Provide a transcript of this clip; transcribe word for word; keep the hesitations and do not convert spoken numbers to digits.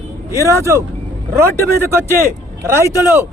ఈరోజు రోడ్డు మీదకి వచ్చి రైతులు.